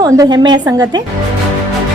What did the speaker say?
ಒಂದು ಹೆಮ್ಮೆಯ ಸಂಗತಿ.